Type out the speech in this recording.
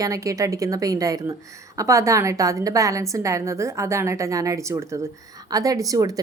ആയിട്ട് അടിക്കുന്ന പെയിന്റായിരുന്നു. അപ്പോൾ അതാണ് കേട്ടോ അതിന്റെ ബാലൻസ് ഉണ്ടായിരുന്നത്, അതാണ് കേട്ടോ ഞാൻ അടിച്ചു കൊടുത്തത്. അതടിച്ചു കൊടുത്തിട്ട്.